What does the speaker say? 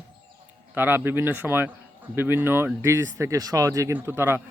তারা বিভিন্ন সময় বিভিন্ন ডিজিজ থেকে সহজে কিন্তু তারা।